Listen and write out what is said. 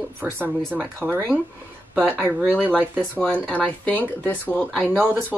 For some reason, my coloring. But I really like this one, and I think this will, I know this will